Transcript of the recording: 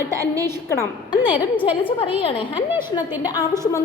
അന്വേഷിക്കണം. അന്നേരം ജലജ പറയുകയാണ്, അന്വേഷണത്തിന്റെ ആവശ്യമൊന്നും.